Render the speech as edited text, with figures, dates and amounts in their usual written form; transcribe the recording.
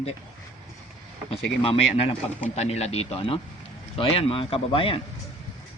Hindi. O, sige, mamaya na lang pagpunta nila dito, ano? So, ayan mga kababayan.